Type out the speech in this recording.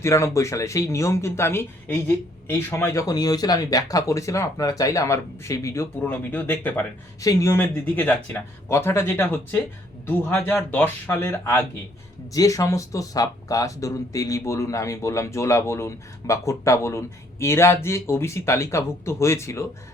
93 সালে সেই নিয়ম কিন্তু আমি এই সময় যখন ইয়ে হয়েছিল আমি ব্যাখ্যা করেছিলাম, আপনারা চাইলে আমার সেই ভিডিও, পুরোনো ভিডিও দেখতে পারেন। সেই নিয়মের দিকে যাচ্ছি না। কথাটা যেটা হচ্ছে, 2010 সালের আগে যে সমস্ত সাবকাস্ট, ধরুন তেলি বলুন, আমি বললাম জোলা বলুন বা খোট্টা বলুন, এরা যে ওবিসি তালিকাভুক্ত হয়েছিল,